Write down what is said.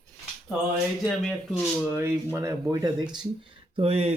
তো এই যে আমি একটু এই মানে বইটা দেখছি, তো এই।